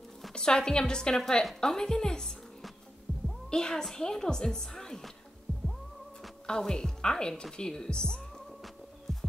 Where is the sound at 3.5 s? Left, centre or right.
Centre.